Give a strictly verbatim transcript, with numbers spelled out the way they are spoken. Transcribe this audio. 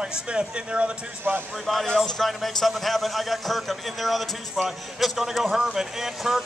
Smith in there on the two spot. Everybody else trying to make something happen. I got Kirkham in there on the two spot. It's going to go Herman and Kirkham.